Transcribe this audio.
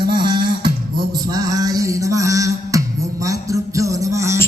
నమః. ఓం స్వాహాయై నమః. ఓం మాతృభ్యో నమః.